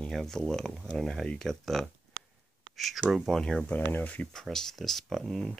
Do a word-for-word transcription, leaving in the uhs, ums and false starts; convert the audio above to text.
You have the low. I don't know how you get the strobe on here, but I know if you press this button,